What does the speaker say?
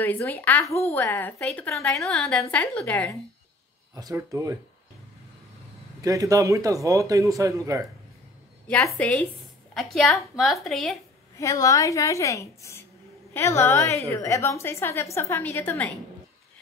2, 1 e a rua. Feito pra andar e não anda, não sai do lugar. Acertou, hein? O que é que dá muitas voltas e não sai do lugar? Já sei. Aqui, ó, mostra aí. Relógio, ó, gente. Relógio. É bom pra vocês fazerem pra sua família também.